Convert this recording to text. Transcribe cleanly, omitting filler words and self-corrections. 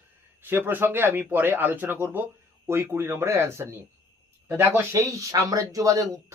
সে প্রসঙ্গে আমি পরে আলোচনা করব ওই 20 নম্বরের অ্যান্সার নিয়ে। তা দেখো, সেই সাম্রাজ্যবাদের।